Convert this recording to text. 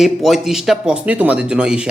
এই 35টা প্রশ্নই তোমাদের জন্য এসে।